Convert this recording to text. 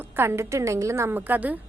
കണ്ടിട്ടുണ്ടെങ്കിൽ നമുക്കത്